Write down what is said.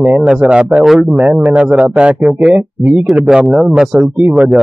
में नजर आता है, ओल्ड मैन में नजर आता है, क्योंकि week abdominal muscle की वजह।